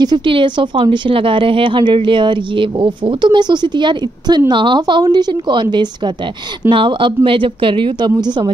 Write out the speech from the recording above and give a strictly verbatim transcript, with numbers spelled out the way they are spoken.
Fifty layers of foundation लगा रहे हैं, हंड्रेड लेयर, ये वो वो। तो मैं सोचती थी यार इतना फाउंडेशन कौन वेस्ट करता है। नाउ अब मैं जब कर रही हूँ तब मुझे समझ।